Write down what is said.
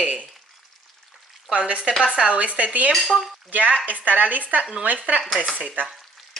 Cuando esté pasado este tiempo, ya estará lista nuestra receta.